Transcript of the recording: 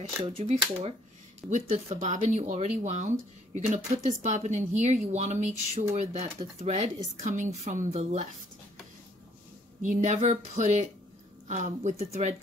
I showed you before. With the bobbin you already wound, you're going to put this bobbin in here. You want to make sure that the thread is coming from the left. You never put it with the thread.